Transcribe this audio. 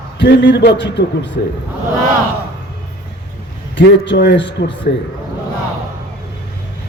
কে নির্বাচিত করছে? কে চয়েস করছে?